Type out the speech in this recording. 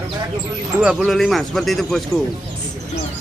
25 seperti itu bosku.